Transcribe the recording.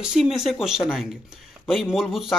इसी में से क्वेश्चन आएंगे। वही मूलभूत।